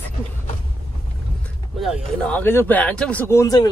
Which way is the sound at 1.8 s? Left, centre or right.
Centre.